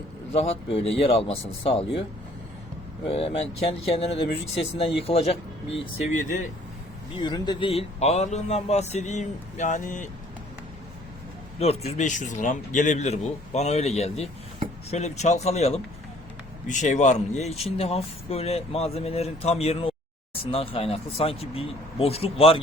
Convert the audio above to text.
Rahat böyle yer almasını sağlıyor. Hemen kendi kendine de müzik sesinden yıkılacak bir seviyede bir ürün de değil. Ağırlığından bahsedeyim, yani 400-500 gram gelebilir bu. Bana öyle geldi. Şöyle bir çalkalayalım. Bir şey var mı diye. İçinde hafif böyle malzemelerin tam yerine olmasından kaynaklı sanki bir boşluk var.